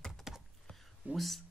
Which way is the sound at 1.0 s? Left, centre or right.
Right.